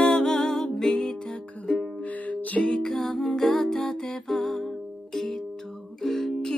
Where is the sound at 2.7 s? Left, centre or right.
Centre.